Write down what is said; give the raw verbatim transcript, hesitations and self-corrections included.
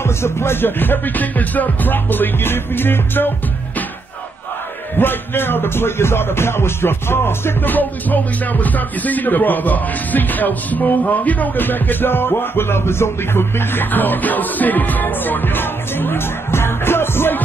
It's a pleasure. Everything is done properly, and if you didn't know, right now the players are the power structure. Uh, Check the roly-poly, now it's time you see the brother. C L Smooth, huh? You know the Mega Dog. What? Well, love is only for me in Carmel City. Tough play.